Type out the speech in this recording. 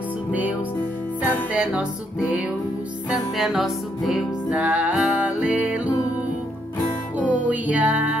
Deus, Santo é nosso Deus, Santo é nosso Deus, aleluia.